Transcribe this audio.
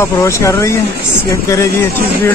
Approach कर रही है, स्किप करेगी अच्छी स्पीड।